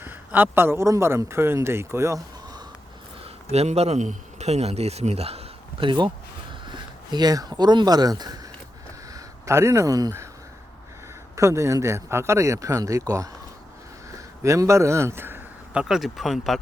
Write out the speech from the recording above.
앞발 오른발은 표현되어 있고요. 왼발은 표현이 안 되어 있습니다. 그리고 이게 오른발은 다리는 표현되어 있는데 발가락이 표현되어 있고, 왼발은 발가락이